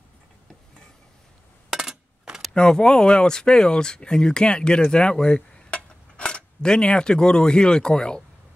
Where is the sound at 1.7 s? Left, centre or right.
Centre.